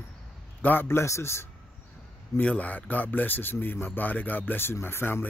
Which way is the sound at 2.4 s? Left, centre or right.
Left.